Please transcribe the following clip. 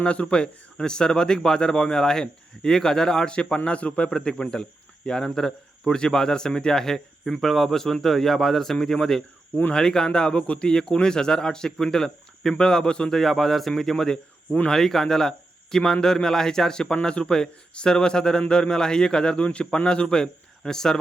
रुपये आणि सर्वाधिक बाजारभाव मिळाला आहे 1850 रुपये प्रति क्विंटल. यानंतर पुढची बाजार समिती आहे पिंपळगाव बसवंत. या बाजार समितीमध्ये उन्हाळी कांदा आवक होती 19,800 क्विंटल. पिंपळगाव बसवंत या बाजार समितीमध्ये उन्हाळी कांद्याला किमान दर मिळाला आहे 450 रुपये, सर्वसाधारण दर मिळाला आहे 1250 रुपये आणि सर्व.